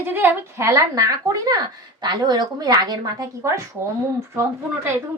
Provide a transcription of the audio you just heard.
যদি আমি খেলা না করি না, তাহলে এরকমই রাগের মাথায় কি করে সম্পূর্ণটা এরকম।